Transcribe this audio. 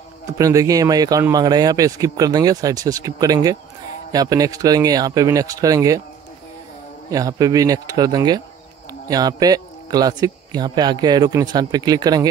तो फ्रेंड देखिए MI account मांग रहा है, यहाँ पे स्किप कर देंगे, साइड से स्किप करेंगे, यहाँ पे नेक्स्ट करेंगे, यहाँ पे भी नेक्स्ट करेंगे, यहाँ पे भी नेक्स्ट कर देंगे, यहाँ पे क्लासिक, यहाँ पे आगे एरो के निशान पे क्लिक करेंगे।